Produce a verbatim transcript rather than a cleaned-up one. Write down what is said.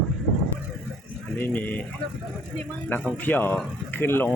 อันนี้มี นักท่องเที่ยวขึ้นลง